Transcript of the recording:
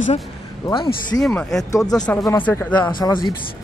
Lá em cima é todas as salas da Mastercard, das salas VIPs.